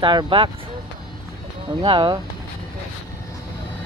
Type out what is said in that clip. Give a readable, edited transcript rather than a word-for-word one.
Starbucks. Oo nga oh.